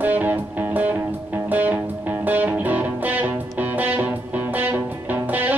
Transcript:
(no speech)